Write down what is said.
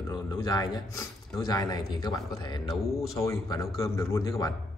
Nấu dai nhé. Nấu dai này thì các bạn có thể nấu xôi và nấu cơm được luôn nhé các bạn.